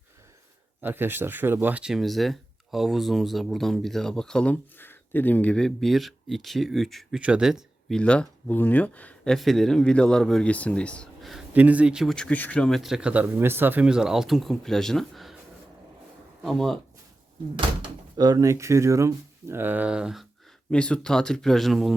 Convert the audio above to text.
Arkadaşlar, şöyle bahçemize, havuzumuza buradan bir daha bakalım. Dediğim gibi 1, 2, 3. 3 adet villa bulunuyor. Efelerin villalar bölgesindeyiz. Denize 2,5-3 kilometre kadar bir mesafemiz var Altınkum plajına. Ama örnek veriyorum. Mesut tatil plajının bulunduğu